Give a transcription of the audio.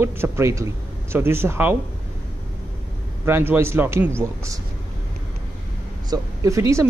Separately. So this is how branchwise locking works. So if it is a